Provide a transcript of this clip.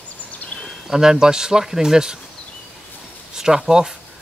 And then by slackening this strap off,